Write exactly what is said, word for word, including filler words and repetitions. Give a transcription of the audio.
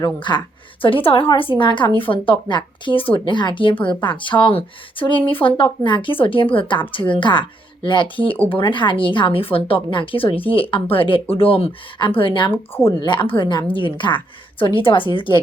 รงค์ค่ะ ส่วนที่จังหวัดนครราชสีมาค่ะมีฝนตกหนักที่สุดนะคะที่อำเภอปากช่อง สุรินทร์มีฝนตกหนักที่สุดที่อำเภอกาบเชิงค่ะ และที่อุบลราชธานีค่ะมีฝนตกหนักที่สุดที่อำเภอเดชอุดมอำเภอน้ำขุ่นและอำเภอน้ำยืนค่ะ ส่วนที่จังหวัดศรีสะเกษ